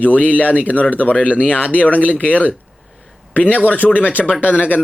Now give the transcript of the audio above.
ജോലിയില്ലാതെ നിൽക്കുന്നവരടുത്ത് പറയില്ല, നീ ആദ്യം എവിടെങ്കിലും കയറ്, പിന്നെ കുറച്ചുകൂടി മെച്ചപ്പെട്ട നിനക്ക്.